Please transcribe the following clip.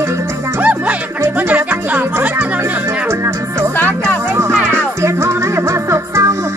โอ้ย เมื่อย ก็บ่ได้จักดอก บ่ได้จักดอก สองดอกเลยค่ะ เสียทองแล้วอย่าพอโศกเศร้า